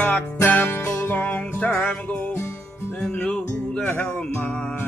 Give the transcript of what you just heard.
Rocked that a long time ago, then who the hell am I?